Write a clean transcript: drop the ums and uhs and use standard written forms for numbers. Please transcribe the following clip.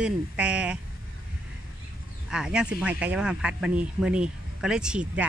นแต่ ยังสิบ่ให้กายภาพบำบัดบัดนี้มื้อนี้ก็เลยฉีดยา